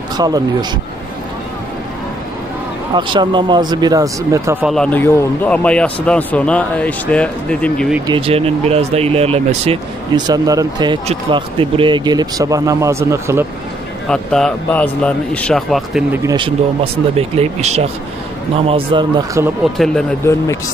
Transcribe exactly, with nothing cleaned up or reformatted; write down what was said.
Kalınıyor. Akşam namazı biraz metaf alanı yoğundu ama yatsıdan sonra işte dediğim gibi gecenin biraz da ilerlemesi, insanların teheccüd vakti buraya gelip sabah namazını kılıp, hatta bazılarının işrak vaktinde güneşin doğmasını da bekleyip işrak namazlarını da kılıp otellerine dönmek.